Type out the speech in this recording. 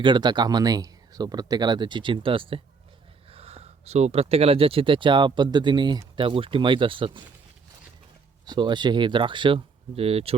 बिघडता कामा नये. सो प्रत्येकाला त्याची चिंता असते. सो प्रत्येकाला ज्याची त्याच्या पद्धतीने त्या गोष्टी माहीत असतात. सो असे हे द्राक्ष जे छोटे.